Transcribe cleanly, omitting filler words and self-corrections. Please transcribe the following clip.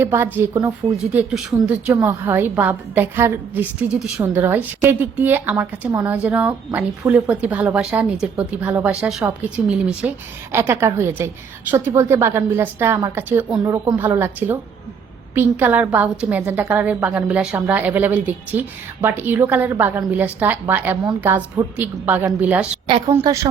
বা যে কোনো ফুল যদি একটু সৌন্দর্যময় হয় বা দেখার দৃষ্টি যদি সুন্দর হয়, সেই দিক দিয়ে আমার কাছে মনে হয় যেন মানে ফুলের প্রতি ভালোবাসা, নিজের প্রতি ভালোবাসা সবকিছু মিলেমিশে একাকার হয়ে যায়। সত্যি বলতে বাগান বিলাসটা আমার কাছে অন্যরকম ভালো লাগছিল। পিঙ্ক কালার বা হচ্ছে ম্যাজেন্টা কালারের বাগান বিলাস আমরা অ্যাভেলেবেল দেখছি, বাট ইয়েলো কালারের বাগান বিলাসটা বা এমন গাছ ভর্তি বাগান বিলাস এখনকার।